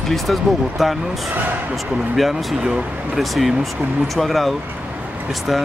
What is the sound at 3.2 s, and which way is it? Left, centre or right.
Speech, centre.